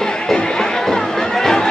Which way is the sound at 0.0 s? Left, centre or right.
Centre.